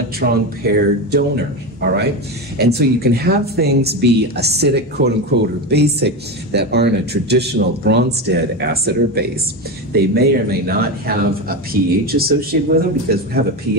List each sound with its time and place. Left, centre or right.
0.2 s a man's voice: right